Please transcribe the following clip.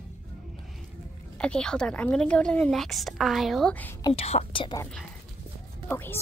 Okay, hold on. I'm gonna go to the next aisle and talk to them. Okay, so.